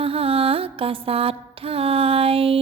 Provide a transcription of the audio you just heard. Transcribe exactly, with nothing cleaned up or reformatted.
หากษัตริย์ไทย